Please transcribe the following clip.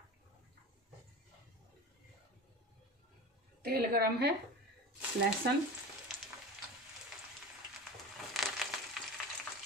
तेल गरम है, लहसुन।